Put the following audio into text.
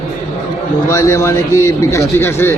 মোবাইলে মানে কি বিকাশ টিকাশে?